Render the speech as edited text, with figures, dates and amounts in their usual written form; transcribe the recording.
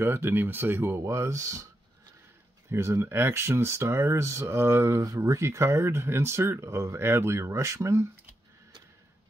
Didn't even say who it was. Here's an Action Stars rookie card insert of Adley Rutschman.